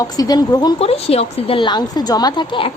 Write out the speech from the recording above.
Oxygen গ্রহণ করি, সেই অক্সিজেন লাংসে জমা থাকে।